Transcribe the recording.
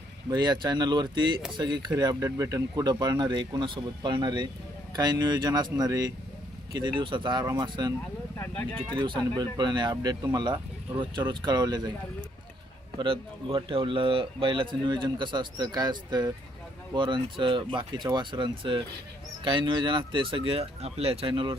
बरं, या चॅनलवरती सगळी खरी अपडेट भेटन. कुठं पाळणार आहे, कुणासोबत पाळणार आहे, काय नियोजन असणार आहे, किती दिवसाचा आराम असन आणि किती दिवसांनी बैल पळणे, अपडेट तुम्हाला रोजच्या रोज कळवले जाईल. परत गोठ्यावलं बैलाचं नियोजन कसं असतं, काय असतं, पोरांचं, बाकीच्या वासरांचं काय नियोजन असतं, हे सगळं आपल्या चॅनलवर.